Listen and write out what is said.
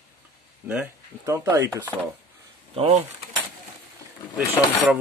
Né? Então tá aí, pessoal. Então, deixando para